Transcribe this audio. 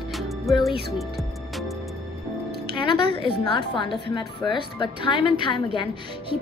Really sweet. Annabeth is not fond of him at first, but time and time again, he